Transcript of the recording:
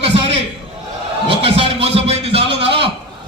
ఒక్కసారి మోసపోయింది చాలదా?